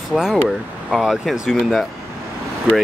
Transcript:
Flower. Oh, I can't zoom in that great.